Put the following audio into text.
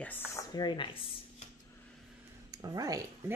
Yes, very nice. All right.